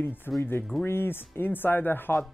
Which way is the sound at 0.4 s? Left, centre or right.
Left.